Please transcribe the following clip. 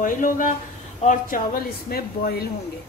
Boil होगा और चावल इसमें बॉईल होंगे।